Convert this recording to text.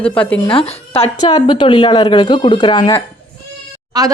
பார்த்திங்கன்னா தற்சார்பு தொழிலாளர்களுக்கு கொடுக்குறாங்க.